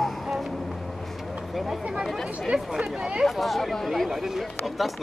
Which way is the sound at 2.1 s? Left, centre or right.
Centre.